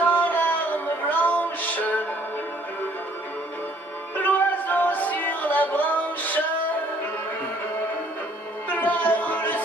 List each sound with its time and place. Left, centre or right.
0.0 s music: left
4.2 s music: left
8.6 s music: left